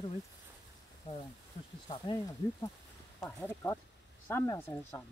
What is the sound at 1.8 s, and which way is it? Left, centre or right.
Speech, centre.